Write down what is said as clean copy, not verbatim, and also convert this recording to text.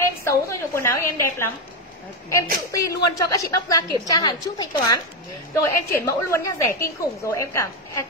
Em xấu thôi nhưng quần áo em đẹp lắm. Em tự tin luôn, cho các chị bóc ra kiểm tra hàng trước thanh toán. Rồi em chuyển mẫu luôn nhá, rẻ kinh khủng rồi em cảm.